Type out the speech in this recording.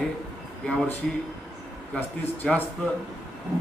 यावर्षी जास्तीत जास्त.